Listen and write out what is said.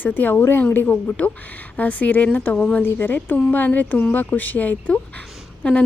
ಸತಿ ಅವರೇ ಅಂಗಡಿಗೆ ಹೋಗ್ಬಿಟ್ಟು ಆ ಸೀರೆನ ತೊಗೊಂಬಂದಿದ್ದಾರೆ. ತುಂಬ ಅಂದರೆ ತುಂಬ ಖುಷಿಯಾಯಿತು. ನನ್ನ.